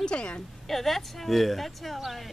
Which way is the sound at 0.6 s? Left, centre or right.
Centre.